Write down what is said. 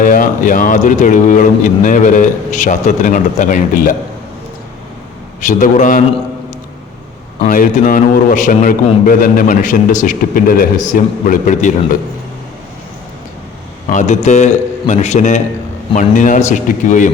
യാതൊരു തെളിവുകളും ഇന്നേ വരെ ശാസ്ത്രത്തിന് കണ്ടെത്താൻ കഴിഞ്ഞിട്ടില്ല. വിശുദ്ധ ഖുർആൻ 1400 വർഷങ്ങൾക്ക് മുമ്പേ തന്നെ മനുഷ്യന്റെ സൃഷ്ടിപ്പിന്റെ രഹസ്യം വെളിപ്പെടുത്തിയിട്ടുണ്ട്. ആദ്യത്തെ മനുഷ്യനെ മണ്ണിനാൽ സൃഷ്ടിക്കുകയും.